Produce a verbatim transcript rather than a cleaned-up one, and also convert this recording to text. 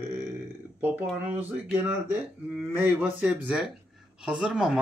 Papağanımızı genelde meyve, sebze, hazır mama.